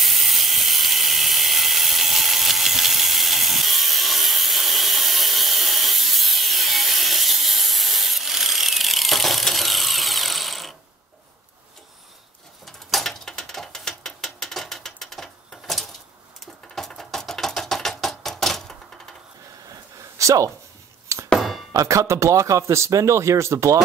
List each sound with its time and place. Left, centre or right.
0.0 s steam: centre
12.6 s mechanisms: centre
16.7 s typewriter: centre
19.7 s a sound: right
21.3 s a sound: centre
21.7 s speech: right